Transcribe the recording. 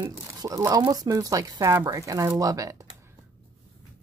It almost moves like fabric, and I love it.